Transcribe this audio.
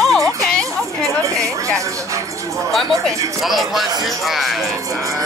Oh, okay. Gotcha. One more question. One more question? All right.